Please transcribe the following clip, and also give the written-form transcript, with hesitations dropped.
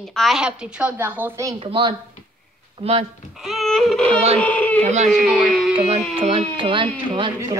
I have to chug that whole thing. Come on. Come on. Come on. Come on. Come on. Come on. Come on. Come on. Come